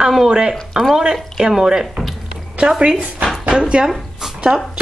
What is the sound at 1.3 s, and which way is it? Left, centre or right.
Speech, centre.